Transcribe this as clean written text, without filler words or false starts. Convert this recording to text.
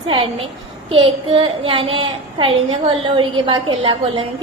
ചേട്ടന് കേക്ക് ഞാൻ കഴിഞ്ഞ കൊല്ലം ഒഴികെ ബാക്കി എല്ലാ കൊല്ലം.